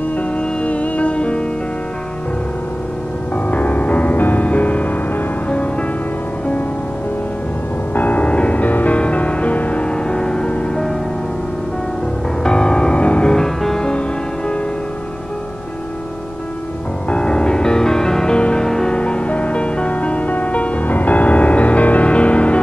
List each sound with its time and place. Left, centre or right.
0.4 s music: left
3.4 s music: left
7.9 s a sound: left
8.3 s music: left
12.4 s music: centre
13.3 s music: centre
17.1 s music: centre
18.9 s music: left